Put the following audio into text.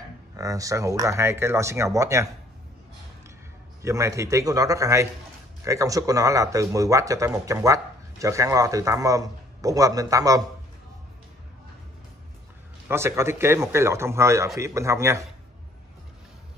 Sở hữu là hai cái loa xí ngầu Bose nha. Dòng này thì tiếng của nó rất là hay. Cái công suất của nó là từ 10W cho tới 100W, trở kháng loa từ 8 ohm, 4 ohm đến 8 ohm. Nó sẽ có thiết kế một cái lỗ thông hơi ở phía bên hông nha.